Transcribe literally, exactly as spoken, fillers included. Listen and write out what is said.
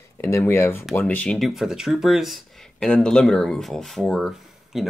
And then we have one machine dupe for the troopers, and then the limiter removal for, you know,